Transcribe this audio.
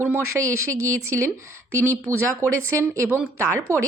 মশাই এসে গিয়েছিলেন, তিনি পূজা করেছেন এবং তারপরে।